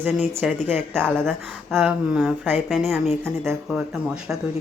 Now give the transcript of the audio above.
নিচ্ছি। আর এদিকে একটা আলাদা ফ্রাই প্যানে আমি এখানে দেখো একটা মশলা তৈরি।